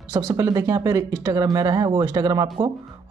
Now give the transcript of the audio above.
सबसे पहले देखिए यहाँ पे इंस्टाग्राम मेरा है, वो इंस्टाग्राम आपको।